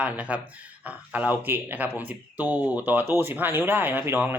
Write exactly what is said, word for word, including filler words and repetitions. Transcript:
านนะครับอ่าคาราโอเกะนะครับผมสิบตู้ต่อตู้ สิบห้า นิ้วได้นะพี่น้องนะ